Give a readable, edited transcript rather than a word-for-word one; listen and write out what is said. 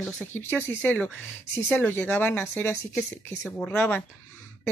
Los egipcios sí se lo llegaban a hacer así que se borraban.